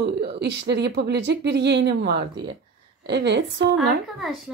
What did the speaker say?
işleri yapabilecek bir yeğenim var diye. Evet, sonra? Arkadaşlar.